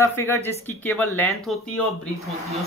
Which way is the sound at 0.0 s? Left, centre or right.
Centre.